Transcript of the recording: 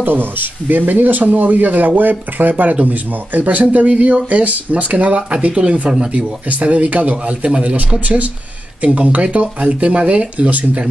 A todos, bienvenidos a un nuevo vídeo de la web Repara tú mismo. El presente vídeo es más que nada a título informativo, está dedicado al tema de los coches, en concreto al tema de los